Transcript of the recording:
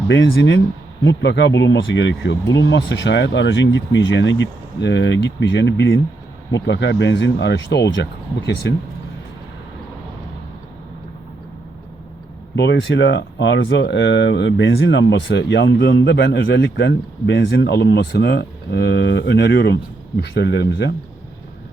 Benzinin mutlaka bulunması gerekiyor. Bulunmazsa şayet aracın gitmeyeceğini bilin. Mutlaka benzin araçta olacak. Bu kesin. Dolayısıyla arıza benzin lambası yandığında ben özellikle benzin alınmasını öneriyorum müşterilerimize.